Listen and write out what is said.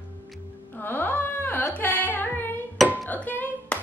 Oh, okay, all right, okay.